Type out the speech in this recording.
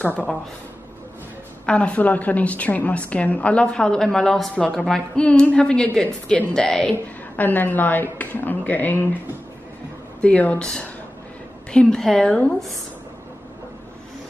Scrub it off. And I feel like I need to treat my skin. I love how in my last vlog I'm like, having a good skin day. And then like I'm getting the odd pimples.